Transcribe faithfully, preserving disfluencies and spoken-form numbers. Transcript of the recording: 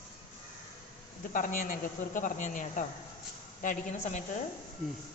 ഇത് പറഞ്ഞു തന്നെ ഗഫൂർക്ക പറഞ്ഞു തന്നെ കേട്ടോ. ഇത് അടിക്കുന്ന സമയത്ത്. ഉം.